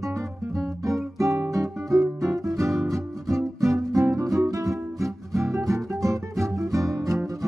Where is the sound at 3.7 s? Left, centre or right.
Right.